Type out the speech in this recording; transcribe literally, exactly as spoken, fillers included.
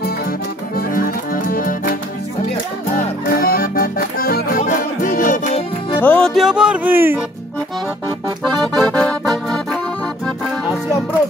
¡Vamos, tío Porfi! Así Ambrosio.